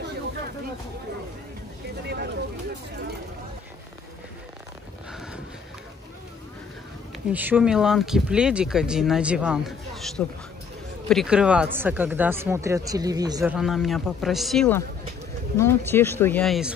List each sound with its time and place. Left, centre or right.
2.0 s speech: right
7.3 s speech: centre